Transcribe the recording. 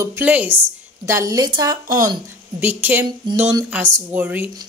The place that later on became known as Warri.